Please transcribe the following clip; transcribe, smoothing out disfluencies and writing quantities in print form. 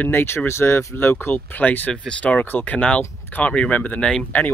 Nature reserve, local place of historical canal. Can't really remember the name. Anyway,